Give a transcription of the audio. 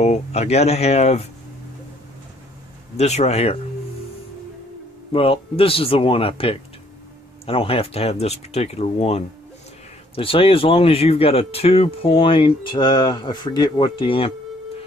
I got to have this right here. Well, this is the one I picked. I don't have to have this particular one. They say as long as you've got a 2 point, I forget what the amp.